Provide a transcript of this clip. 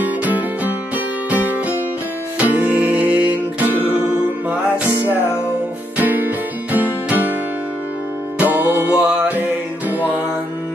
Think to myself, oh, what a wonderful.